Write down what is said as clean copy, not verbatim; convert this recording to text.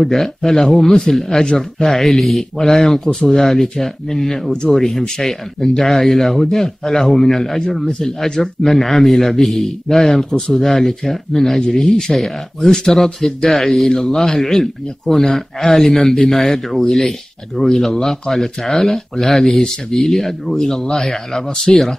هدى فله مثل أجر فاعله، ولا ينقص ذلك من أجورهم شيئا. من دعا إلى هدى فله من الأجر مثل أجر من عمل به، لا ينقص ذلك من أجره شيئا. ويشترط في الداعي إلى الله العلم، أن يكون عالما بما يدعو إليه. أدعو إلى الله، قال تعالى: قل هذه سبيلي أدعو إلى الله على بصيرة.